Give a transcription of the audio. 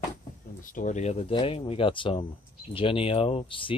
In the store the other day, we got some Jennie-O sea